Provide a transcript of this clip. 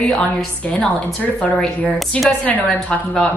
On your skin. I'll insert a photo right here so you guys kind of know what I'm talking about. I'm